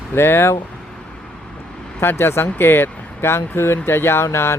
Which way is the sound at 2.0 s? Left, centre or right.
Left.